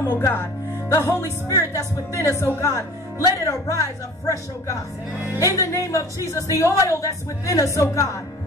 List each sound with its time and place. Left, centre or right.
0.0 s speech: left
5.4 s speech: left